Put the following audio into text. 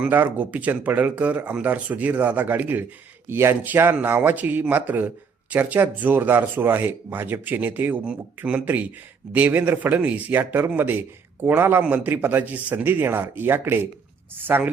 आमदार गोपीचंद पडळकर, आमदार सुधीरदादा गाडगीळ यांच्या नावाची मात्र चर्चा जोरदार सुरू आहे. भाजपचे नेते मुख्यमंत्री देवेंद्र फडणवीस या टर्ममध्ये कोणाला मंत्रिपदाची संधी देणार याकडे सांगली.